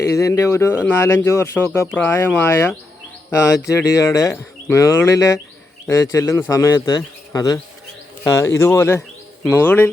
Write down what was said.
ഇതിന്റെ ഒരു 4-5 വർഷമൊക്കെ പ്രായമായ ചെടിയുടെ മുകളിൽ ചെല്ലുന്ന സമയത്ത് അത് ഇതുപോലെ മുകളിൽ.